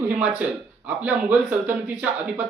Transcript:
हिमाचल आपल्या मुघल सल्तनतीच्या.